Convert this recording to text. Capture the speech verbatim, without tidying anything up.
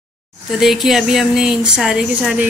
तो देखिए अभी हमने इन सारे के सारे।